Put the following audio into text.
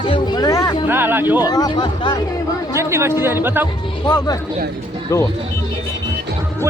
ના લાગે હો. કેટલી વસ્તી છે બતાવ. જુઓ.